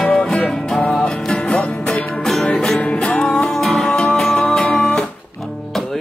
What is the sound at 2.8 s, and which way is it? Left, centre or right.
Music, left.